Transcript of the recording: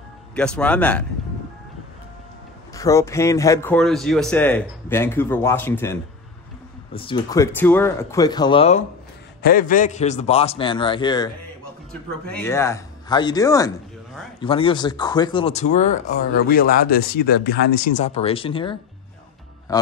Guess where I'm at? Propain Headquarters USA, Vancouver, Washington. Let's do a quick tour, a quick hello. Hey Vic, here's the boss man right here. Hey, welcome to Propain. Yeah, how you doing? I'm doing all right. You want to give us a quick little tour, or are we allowed to see the behind the scenes operation here? No.